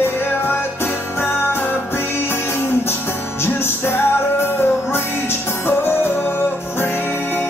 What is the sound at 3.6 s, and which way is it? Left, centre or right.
Music, left.